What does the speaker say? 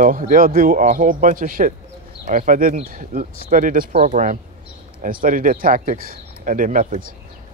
They'll do a whole bunch of shit if I didn't study this program and study their tactics and their methods.